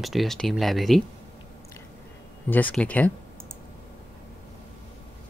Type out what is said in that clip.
To your Steam library. Just click here.